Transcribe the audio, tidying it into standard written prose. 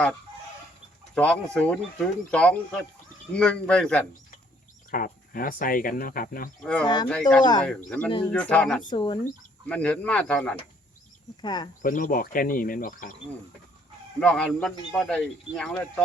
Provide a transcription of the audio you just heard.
2002ก็1ไปสั่น ครับหาใส่กันเนาะครับเนาะ เออ สาม ใส่ ตัว กันไปมัน หนึ่ง มีอยู่ สอง เท่านั้น ศูนย์ มันเห็นมาเท่านั้น ค่ะ เพิ่นมาบอกแค่นี้แม่นบอกครับ นอกนั้นมันบ่ได้หยังเลย